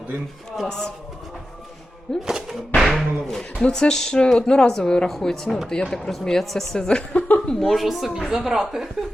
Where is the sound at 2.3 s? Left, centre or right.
Centre.